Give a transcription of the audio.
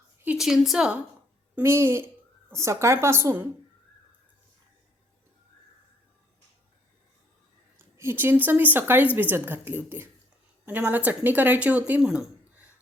ही चिंच मी सकाळपासून ही चिंच मी सकाळीच भिजत घातली होती, म्हणजे मला चटणी करायची होती म्हणून.